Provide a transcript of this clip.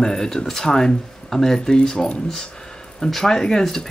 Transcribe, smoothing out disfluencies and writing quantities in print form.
Made at the time I made these ones, and try it against a